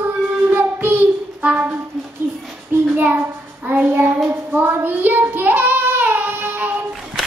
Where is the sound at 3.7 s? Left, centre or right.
Right.